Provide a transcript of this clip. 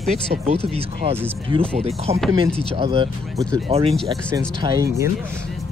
Specs of both of these cars is beautiful. They complement each other with the orange accents tying in.